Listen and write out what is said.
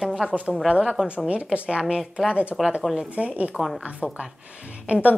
Estemos acostumbrados a consumir, que sea mezcla de chocolate con leche y con azúcar. Entonces,